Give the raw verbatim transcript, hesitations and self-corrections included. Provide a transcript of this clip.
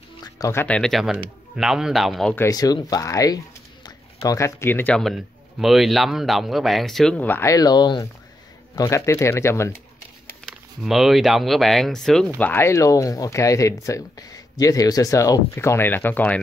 Con khách này nó cho mình năm đồng, ok, sướng vãi. Con khách kia nó cho mình mười lăm đồng các bạn, sướng vãi luôn. Con khách tiếp theo nó cho mình mười đồng các bạn, sướng vãi luôn. Ok, thì giới thiệu sơ sơ. Ô, cái con này là con con này.